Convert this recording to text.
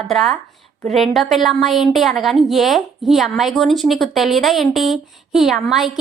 భద్ర, రెండో పిల్ల అమ్మాయి ఏంటి అనగాని, ఏ ఈ అమ్మాయి గురించి నీకు తెలియదా ఏంటి? ఈ అమ్మాయికి